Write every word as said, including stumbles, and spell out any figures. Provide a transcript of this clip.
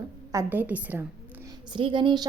अध्याय तिसरा. श्री गणेश.